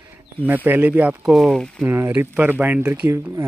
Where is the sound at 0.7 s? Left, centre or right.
Right.